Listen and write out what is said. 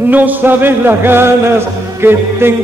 No sabes las ganas que tengo.